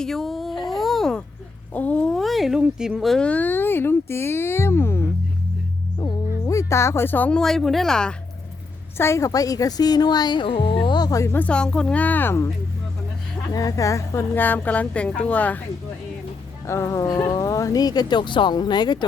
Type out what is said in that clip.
อยู่ โอ้ย ลุงจิมเอ้ย ลุงจิม โอ้ย ตาข่อยสองหน่วยพุ่นได้ล่ะ ใส่เข้าไปอีกกะสี่หน่วย โอ้โหข่อยมาซองคนงาม นะคะ คนงามกำลังแต่งตัว แต่งตัวเอง โอ้โห นี่กระจกส่องไหนกระจก